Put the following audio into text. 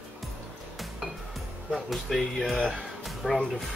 That was the brand of